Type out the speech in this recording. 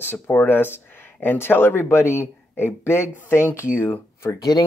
Support us and tell everybody a big thank you for getting.